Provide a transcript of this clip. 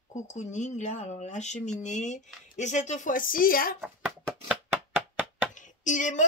Cocooning, là, alors la cheminée. Et cette fois-ci, hein, il est